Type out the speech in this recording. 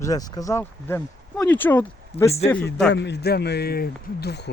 Вже сказав, йдемо. Ну нічого, без цифр. Так. Йдемо до входу.